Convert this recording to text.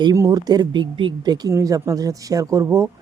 এই মুহূর্তের big big breaking news আপনাদের সাথে শেয়ার করব।